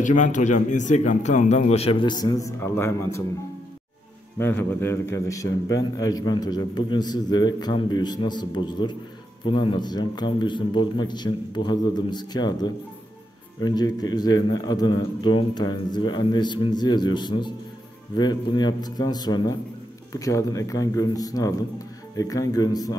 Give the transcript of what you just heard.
Ercüment Hocam Instagram kanalından ulaşabilirsiniz. Allah'a emanet olun. Merhaba değerli kardeşlerim, ben Ercüment Hoca. Bugün sizlere kan büyüsü nasıl bozulur bunu anlatacağım. Kan büyüsünü bozmak için bu hazırladığımız kağıdı öncelikle üzerine adını, doğum tarihinizi ve anne isminizi yazıyorsunuz. Ve bunu yaptıktan sonra bu kağıdın ekran görüntüsünü alın. Ekran görüntüsünü